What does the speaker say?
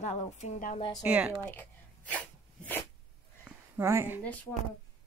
That little thing down there, so it'll be like. Right. And then this one.